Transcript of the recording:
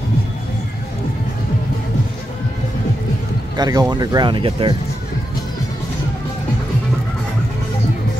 Gotta go underground to get there.